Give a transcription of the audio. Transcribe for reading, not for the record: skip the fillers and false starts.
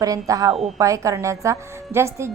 पर्यंत हा उपाय करण्याचा जास्तीत.